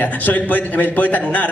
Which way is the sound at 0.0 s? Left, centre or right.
Left.